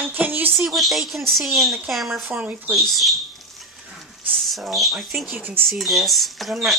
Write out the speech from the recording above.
Can you see what they can see in the camera for me, please? So, I think you can see this, but I'm not